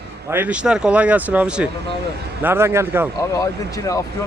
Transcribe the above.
Hayırlı işler, kolay gelsin abisi. Nereden geldik abi? Abi Aydın Çin'e Afyon.